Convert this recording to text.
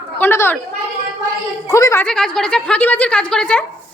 কোনটা তোর? খুবই বাজে কাজ করেছে, ফাঁকিবাজির কাজ করেছে।